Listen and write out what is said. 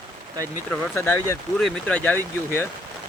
તો મિત્રો વરસાદ આવી જાય, પૂરી મિત્રો આજ આવી ગયું છે.